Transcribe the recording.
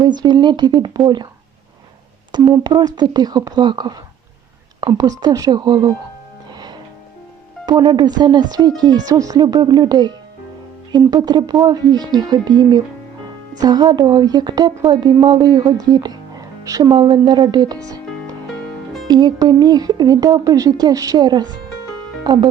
Звільнити від болю, тому просто тихо плакав, опустивши голову. Понад усе на світі Ісус любив людей. Він потребував їхніх обіймів, згадував, як тепло обіймали його діти, що мали народитися. І якби міг, віддав би життя ще раз, аби